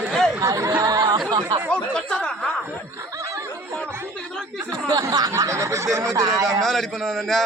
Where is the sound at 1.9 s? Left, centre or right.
Centre.